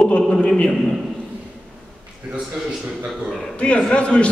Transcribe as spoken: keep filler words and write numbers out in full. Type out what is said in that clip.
Одновременно. Ты расскажи, что это такое. Ты оказываешься